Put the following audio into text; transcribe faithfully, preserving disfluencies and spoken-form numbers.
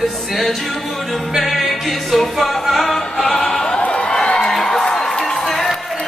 Said you wouldn't make it so far.